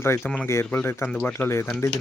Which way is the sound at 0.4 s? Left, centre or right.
Left.